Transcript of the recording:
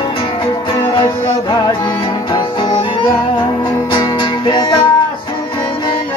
Pela saudade, muita solidão. Pedaço de minha.